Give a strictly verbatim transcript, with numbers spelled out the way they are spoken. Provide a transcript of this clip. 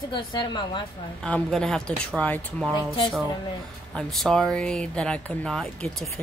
To go set up my Wi-Fi. I'm gonna have to try tomorrow, so Like test it, I meant. I'm sorry that I could not get to finish.